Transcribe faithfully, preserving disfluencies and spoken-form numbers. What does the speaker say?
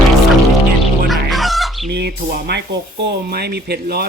สั่งเด็ดตัวไหน มีถั่วไหมโกโก้ไหมมีเผ็ดร้อน